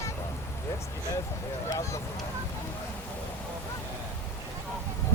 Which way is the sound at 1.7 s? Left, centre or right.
Left.